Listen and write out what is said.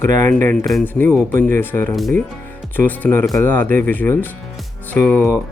Grand ఎంట్రన్స్ని open చేశారండి. చూస్తున్నారు కదా, అదే విజువల్స్. సో.